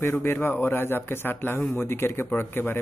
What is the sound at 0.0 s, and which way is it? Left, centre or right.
Speech, left.